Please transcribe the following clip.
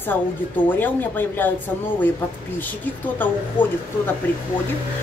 Аудитория, у меня появляются новые подписчики, кто-то уходит, кто-то приходит.